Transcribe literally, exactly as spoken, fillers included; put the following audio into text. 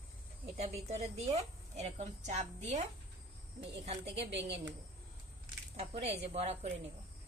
এটা ভিতরে দিয়ে এরকম চাপ দিয়ে আমি এখান থেকে ভেঙে নিব। তারপরে এই যে বড়া করে নিব।